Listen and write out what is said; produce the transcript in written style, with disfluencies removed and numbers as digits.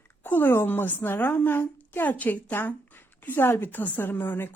Kolay olmasına rağmen gerçekten güzel bir tasarım örnek.